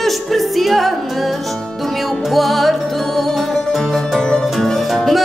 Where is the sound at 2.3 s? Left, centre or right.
Centre.